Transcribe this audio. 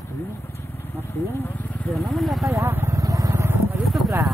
Mas Piang, ya namanya apa ya? YouTube lah.